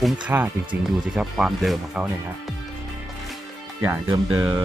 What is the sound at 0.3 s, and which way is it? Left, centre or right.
Speech, centre.